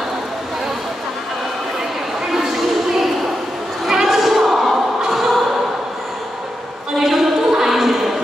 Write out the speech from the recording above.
还吃不饱。啊，你说多拿一些。